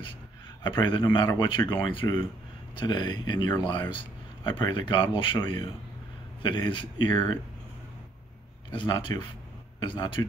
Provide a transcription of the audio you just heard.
I pray that no matter what you're going through today in your lives, I pray that God will show you that his ear is not too